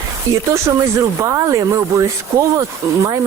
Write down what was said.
І то, що ми зрубали, ми обов'язково маємо.